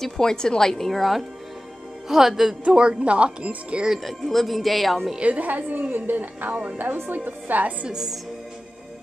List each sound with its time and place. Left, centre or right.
0.0 s a woman's voice: centre
2.6 s speech: right
3.9 s speech: centre
5.2 s a woman's voice: right
7.9 s speech: centre